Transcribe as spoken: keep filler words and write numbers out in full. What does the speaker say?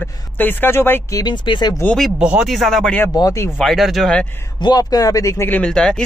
तो इसका जो भाई केबिन स्पेस है वो भी बहुत ही ज्यादा बढ़िया है, बहुत ही वाइडर जो है वो आपको यहाँ पे देखने के लिए मिलता है।